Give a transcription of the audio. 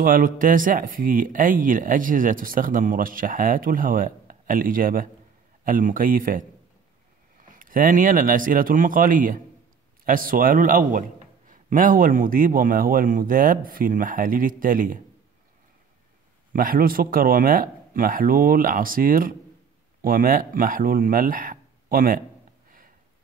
السؤال التاسع: في أي الأجهزة تستخدم مرشحات الهواء؟ الإجابة: المكيفات. ثانيا، الأسئلة المقالية. السؤال الأول: ما هو المذيب وما هو المذاب في المحاليل التالية؟ محلول سكر وماء، محلول عصير وماء، محلول ملح وماء.